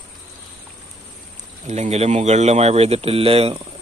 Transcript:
അല്ലെങ്കിൽ മുകളിൽ മഴ പെയ്തിട്ടില്ലേ.